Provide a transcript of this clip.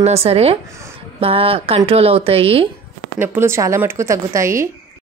ఉన్నా సరే బాగా కంట్రోల్ అవుతాయి, నొప్పులు చాలా మటుకు తగ్గుతాయి.